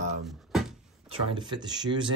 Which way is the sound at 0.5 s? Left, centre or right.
Centre.